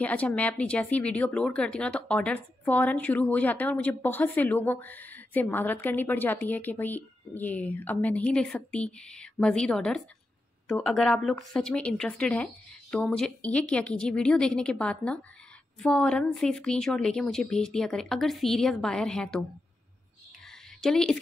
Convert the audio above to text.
अच्छा, मैं अपनी जैसी वीडियो अपलोड करती हूँ ना तो ऑर्डर्स फ़ौरन शुरू हो जाते हैं और मुझे बहुत से लोगों से माज़रत करनी पड़ जाती है कि भाई ये अब मैं नहीं ले सकती मज़ीद ऑर्डर्स। तो अगर आप लोग सच में इंटरेस्टेड हैं तो मुझे ये क्या कीजिए, वीडियो देखने के बाद ना फ़ौरन से स्क्रीनशॉट लेके मुझे भेज दिया करें अगर सीरियस बायर हैं तो। चलिए।